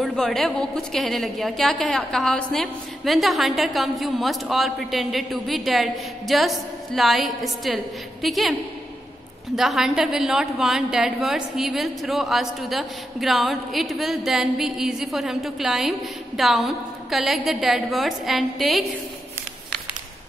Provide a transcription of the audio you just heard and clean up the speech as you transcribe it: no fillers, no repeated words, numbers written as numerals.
Bird है वो कुछ कहने लग गया। क्या कहा उसने? When the hunter come you must all pretended to be dead, just lie still. ठीक है। The hunter will not want dead birds, he will throw us to the ground. It will then be easy for him to climb down, collect the dead birds and take.